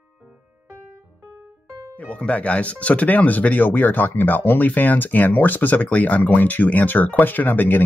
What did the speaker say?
Hey, welcome back, guys. So today on this video, we are talking about OnlyFans, and more specifically, I'm going to answer a question I've been getting